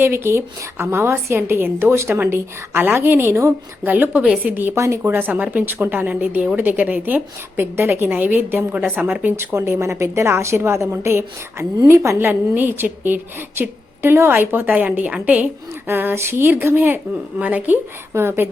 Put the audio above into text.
దేవికి అమావాస్య అంటే ఎంతో ఇష్టమండి. అలాగే నేను గల్లుప్పు వేసి దీపాన్ని కూడా సమర్పించుకుంటానండి. దేవుడి దగ్గర అయితే పెద్దలకి నైవేద్యం కూడా సమర్పించుకోండి. మన పెద్దల ఆశీర్వాదం ఉంటే అన్ని పనులన్నీ చిట్టులో అయిపోతాయండి. అంటే శీఘ్రమే మనకి.